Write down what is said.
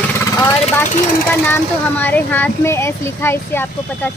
और बाकी उनका नाम तो हमारे हाथ में एस लिखा है, इससे आपको पता।